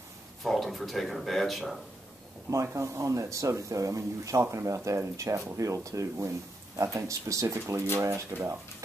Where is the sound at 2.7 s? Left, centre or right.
Right.